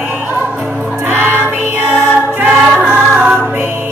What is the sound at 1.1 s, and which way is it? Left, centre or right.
Music, right.